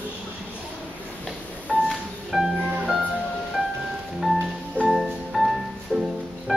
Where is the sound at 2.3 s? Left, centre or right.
Centre.